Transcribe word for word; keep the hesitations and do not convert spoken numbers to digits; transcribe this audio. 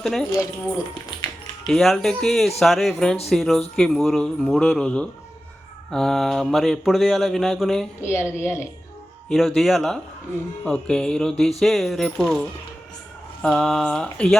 ఇవాళ మూడు. ఇవాళకి సారీ ఫ్రెండ్స్, ఈ రోజుకి మూడు మూడో రోజు. ఆ, మరి ఎప్పుడు తీయాలా వినాయకుని? ఇవాళ తీయాలి. ఈరోజు తీయాలా? ఓకే, ఈరోజు తీసి రేపు ఆ, ఇవాళ.